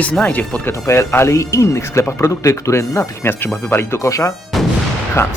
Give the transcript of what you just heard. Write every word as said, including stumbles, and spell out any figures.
Znajdzie w podketo kropka p l, ale i innych sklepach produkty, które natychmiast trzeba wywalić do kosza? Hans.